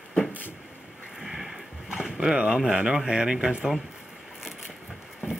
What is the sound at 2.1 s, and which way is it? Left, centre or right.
Speech, centre.